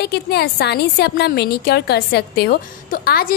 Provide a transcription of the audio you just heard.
कितने आसानी से अपना मैनीक्योर कर सकते हो। तो आज।